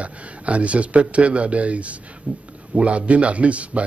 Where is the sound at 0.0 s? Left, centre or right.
Right.